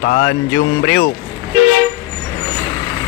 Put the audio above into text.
Tanjung Priok.